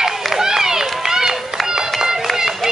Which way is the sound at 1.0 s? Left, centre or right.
Centre.